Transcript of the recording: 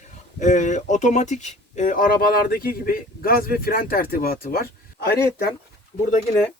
Otomatik arabalardaki gibi gaz ve fren tertibatı var. Ayrıca burada yine